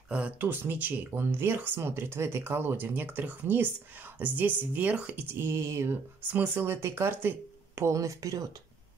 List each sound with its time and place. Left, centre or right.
0.4 s speech: right
5.3 s speech: right
6.3 s speech: right